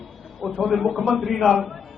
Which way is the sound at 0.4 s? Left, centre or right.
Centre.